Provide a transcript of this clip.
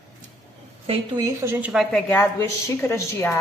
Feito isso, a gente vai pegar 2 xícaras de